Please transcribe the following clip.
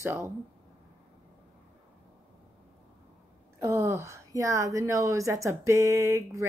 So, oh yeah, the nose, that's a big